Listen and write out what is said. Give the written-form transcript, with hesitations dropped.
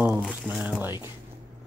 Holmes, man. Like.